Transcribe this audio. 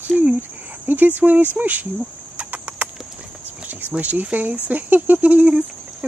Cute. I just want to smush you. Smushy, smushy face.